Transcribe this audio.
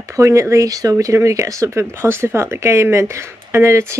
Point at least, or we didn't really get something positive out of the game. And I know the